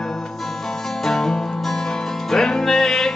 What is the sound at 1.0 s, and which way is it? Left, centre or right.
Music, centre.